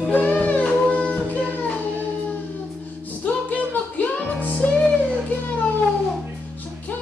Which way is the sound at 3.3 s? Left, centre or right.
Left.